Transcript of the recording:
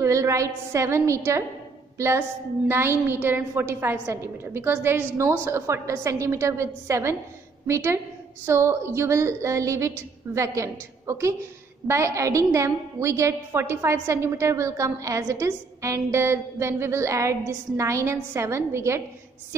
We will write 7 meter plus 9 meter and 45 centimeter, because there is no centimeter with 7 meter, so you will leave it vacant. Okay, by adding them we get 45 centimeter will come as it is, and when we will add this 9 and 7 we get